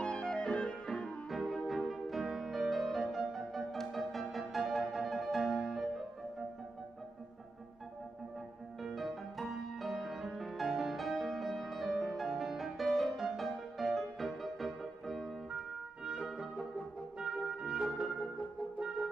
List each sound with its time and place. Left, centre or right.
0.0 s music: centre
1.3 s music: centre
8.8 s music: centre
16.1 s music: centre